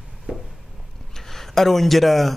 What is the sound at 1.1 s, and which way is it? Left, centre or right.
Speech, centre.